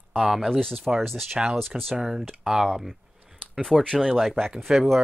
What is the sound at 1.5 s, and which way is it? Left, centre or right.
Speech, centre.